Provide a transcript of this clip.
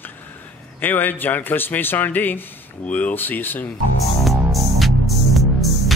Anyway, John Costa Mesa R&D. We'll see you soon.